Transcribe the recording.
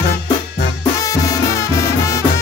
(no speech)